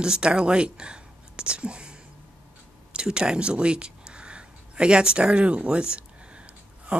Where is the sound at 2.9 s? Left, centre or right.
Centre.